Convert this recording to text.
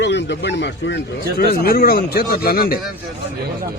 దెబ్బండి మా student. Students మీరు కూడా కొంచెం చేతి అట్లా అనండి.